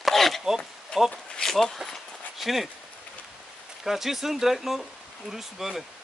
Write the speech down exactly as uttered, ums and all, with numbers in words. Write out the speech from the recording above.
Hop hop hop. Şimdi kaçıyorsun, direkt no vuruyorsun böyle.